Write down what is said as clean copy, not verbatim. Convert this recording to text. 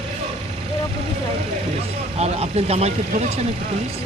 এরা police. Police. আর আপনার জামাইকে ধরেছে নাকি পুলিশ?